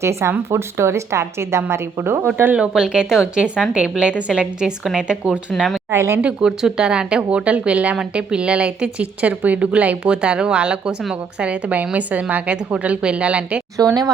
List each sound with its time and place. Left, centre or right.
0.0 s a woman's voice: right
2.6 s a woman's voice: centre
5.5 s speech: centre
5.9 s a woman's voice: right
6.2 s a woman's voice: centre
13.7 s speech: right